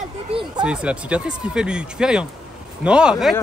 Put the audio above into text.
C'est la psychiatrice qui fait lui, tu fais rien. Non, arrête.